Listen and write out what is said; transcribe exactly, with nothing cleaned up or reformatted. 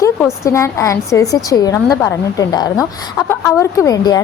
Question and answers ചെയ്യണം എന്ന് പറഞ്ഞിട്ടുണ്ടായിരുന്നു. അപ്പോൾ അവർക്ക് വേണ്ടിയാണ്.